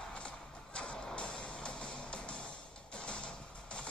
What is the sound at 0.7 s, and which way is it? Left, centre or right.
Music, left.